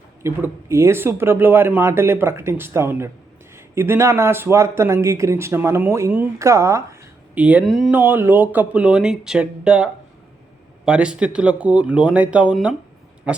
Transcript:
ఇప్పుడు యేసు ప్రభుల వారి మాటలే ప్రకటించుతూ ఉన్నాడు. ఇది నా సువార్తను అంగీకరించిన మనము ఇంకా ఎన్నో లోకపులోని చెడ్డ పరిస్థితులకు లోనైతా ఉన్నాం.